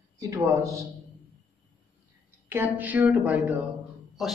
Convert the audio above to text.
It was captured by the